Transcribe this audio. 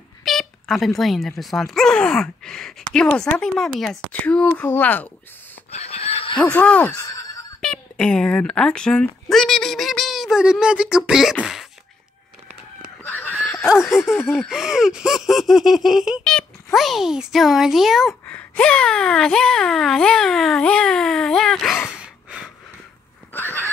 Beep. I've been playing this long. Evil Zombie Mommy is too close. Too close. Beep. And action. Beep, beep, beep, beep, beep, but a magical beep. Beep. Please, Giorgio. Yeah, yeah, yeah, yeah, yeah.